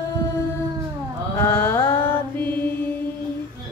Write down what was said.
Ave.